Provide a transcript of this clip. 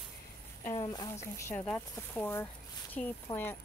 I was going to show, that's the Puerh tea plant.